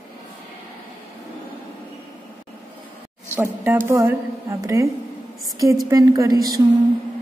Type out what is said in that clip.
પટ્ટા પર આપણે સ્કેચ પેન કરીશું.